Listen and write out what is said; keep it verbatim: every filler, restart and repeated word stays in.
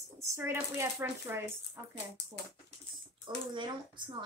Straight up, we have French fries. Okay, cool. Oh, they don't smell.